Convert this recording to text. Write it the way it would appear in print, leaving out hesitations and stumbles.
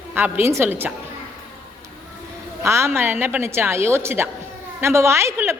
அப்படின்னு சொல்லிச்சான். ஆமாம், என்ன பண்ணுச்சான்? யோசிச்சுதான். நம்ம வாய்க்குள்ளே.